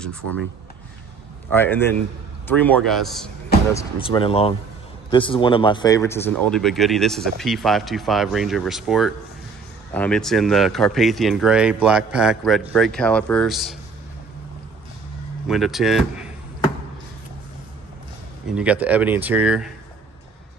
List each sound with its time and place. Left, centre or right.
1.5 s speech: centre
3.7 s speech: centre
15.4 s speech: centre
18.5 s speech: centre